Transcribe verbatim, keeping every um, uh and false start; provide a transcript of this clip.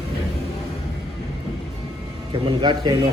કે મને ગાંઠિયા ન.